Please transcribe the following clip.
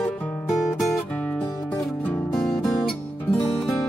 (no speech)